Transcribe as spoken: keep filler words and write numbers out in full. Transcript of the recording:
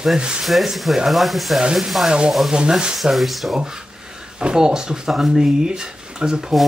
This, basically, I like I say, I didn't buy a lot of unnecessary stuff. I bought stuff that I need as opposed